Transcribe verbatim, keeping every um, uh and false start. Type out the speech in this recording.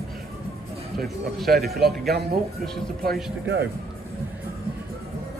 So, if, like I said, if you like a gamble, this is the place to go.